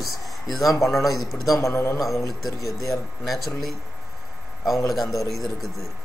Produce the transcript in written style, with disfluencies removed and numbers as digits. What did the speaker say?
இதுதான் பண்ணணும், இது இப்படி தான் பண்ணணும்னு அவங்களுக்கு தெரியும். They are naturally அவங்களுக்கு அந்த ஒரு இது இருக்குது.